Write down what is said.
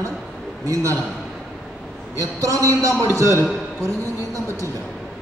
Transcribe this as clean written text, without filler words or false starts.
നീന്താനാണ്. എത്ര നീന്താൻ പഠിച്ചാലും കുരങ്ങിന് നീന്താൻ പറ്റില്ല.